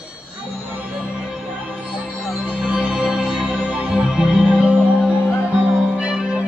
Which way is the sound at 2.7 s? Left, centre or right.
Centre.